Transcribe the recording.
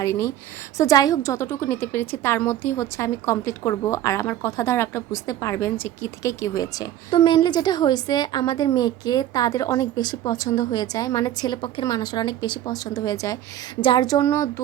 পারিনি। সো যাই হোক, যতটুকু নিতে পেরেছি তার মধ্যেই হচ্ছে আমি কমপ্লিট করব। আর আমার কথা দ্বারা আপনারা বুঝতে পারবেন যে কি থেকে কি হয়েছে। তো মেনলি যেটা হয়েছে, আমাদের মেয়েকে তাদের অনেক বেশি পছন্দ হয়ে যায়, মানে ছেলেপক্ষের মানুষের অনেক বেশি পছন্দ হয়ে যায়, যার জন্য।